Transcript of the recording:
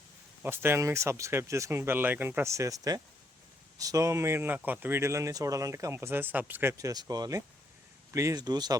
వస్తాయని మీకు సబ్స్క్రైబ్ చేసుకుని bell icon press చేస్తే. సో మీరు నా కొత్త వీడియోలన్నీ చూడాలంటే కంపల్సరీ సబ్స్క్రైబ్ చేసుకోవాలి. Please do.